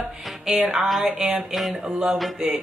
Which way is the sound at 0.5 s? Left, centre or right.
Centre.